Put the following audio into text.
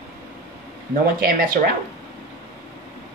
No one can mess her out.